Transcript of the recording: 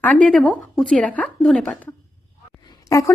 আর দিয়ে দেবো কুচিয়ে রাখা ধনেপাতা। এখন।